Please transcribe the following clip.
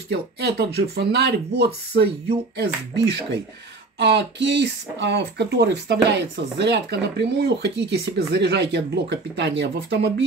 Этот же фонарь вот с USB-шкой. Кейс, в который вставляется зарядка напрямую. Хотите себе заряжайте от блока питания в автомобиле.